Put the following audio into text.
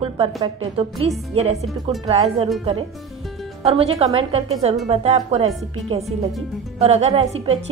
Perfect है। तो please ये रेसिपी को ट्राई ज़रूर करें और मुझे कमेंट करके ज़रूर बताएं आपको रेसिपी कैसी लगी। और अगर रेसिपी अच्छी